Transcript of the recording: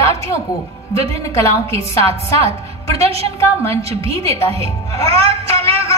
विद्यार्थियों को विभिन्न कलाओं के साथ साथ प्रदर्शन का मंच भी देता है।